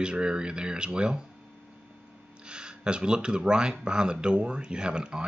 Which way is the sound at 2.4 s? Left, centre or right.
Centre.